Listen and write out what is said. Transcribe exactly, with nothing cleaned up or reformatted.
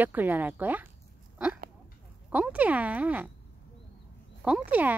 훈련할 거야? 어? 공주야. 공주야.